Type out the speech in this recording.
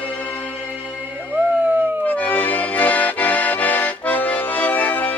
(no speech)